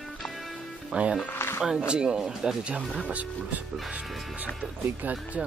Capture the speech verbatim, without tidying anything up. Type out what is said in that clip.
Lumayan mancing dari jam berapa? sepuluh, sebelas, dua belas, satu, tiga jam.